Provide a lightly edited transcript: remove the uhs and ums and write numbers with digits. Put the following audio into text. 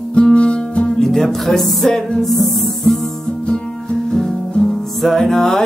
In der Präsenz seiner.